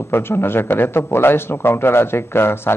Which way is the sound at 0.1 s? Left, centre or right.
Left.